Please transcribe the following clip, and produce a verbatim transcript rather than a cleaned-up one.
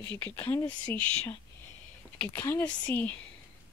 If you could kind of see, if you could kind of see.